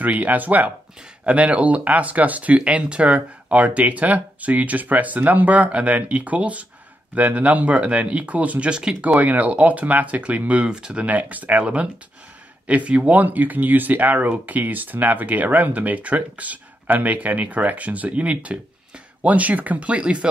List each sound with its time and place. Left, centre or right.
0.0 s speech: right
1.2 s speech: right
8.6 s speech: right
9.0 s speech: right
10.6 s speech: right
10.9 s speech: right
11.6 s speech: right
13.2 s speech: right